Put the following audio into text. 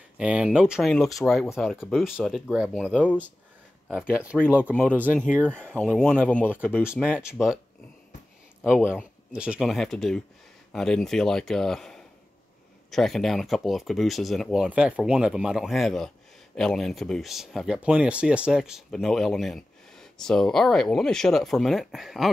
And no train looks right without a caboose, so I did grab one of those. I've got three locomotives in here, only one of them with a caboose match, but oh well, this is going to have to do. I didn't feel like tracking down a couple of cabooses in it. Well, in fact, for one of them, I don't have a L&N caboose. I've got plenty of CSX, but no L&N. So, all right, well, let me shut up for a minute. I'll